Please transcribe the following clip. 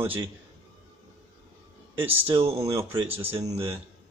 It still only operates within the